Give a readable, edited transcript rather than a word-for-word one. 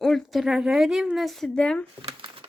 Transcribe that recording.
Ультрарері в нас іде.